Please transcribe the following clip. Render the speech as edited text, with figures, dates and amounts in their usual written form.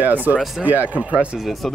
Yeah, so, yeah, it compresses it. So.